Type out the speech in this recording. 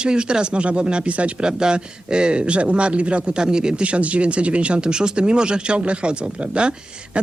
Już teraz można byłoby napisać, prawda, że umarli w roku tam, nie wiem, 1996, mimo że ciągle chodzą, prawda?